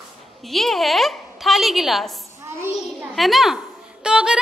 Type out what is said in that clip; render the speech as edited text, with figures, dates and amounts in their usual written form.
ये है थाली गिलास, है ना? तो अगर